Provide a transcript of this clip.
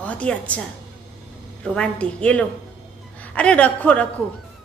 बहुत ही अच्छा रोमांटिक। ये लो। अरे रखो रखो।